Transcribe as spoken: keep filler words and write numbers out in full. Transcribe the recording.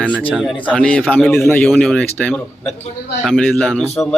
नाही, नाही, छान. आणि फॅमिलीजना घेऊन येऊ नेक्स्ट टाइम. बरोबर, नक्की. फॅमिलीजला आणू. सो.